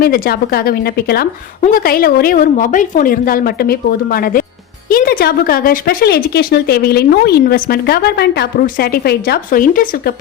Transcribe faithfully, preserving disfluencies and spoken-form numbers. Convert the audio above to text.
இந்த ஜாபுக்காக விண்ணப்பிக்கலாம். உங்க கையில ஒரே ஒரு மொபைல் ஃபோன் இருந்தால் மட்டுமே போதுமானது. இந்த ஜாபுக்காக ஸ்பெஷல் எஜுகேஷனல் தேவையில்லை. No investment, government approved certified job. So interest இருக்க.